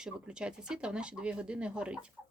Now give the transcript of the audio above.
Якщо виключається світло, вона ще 2 години горить.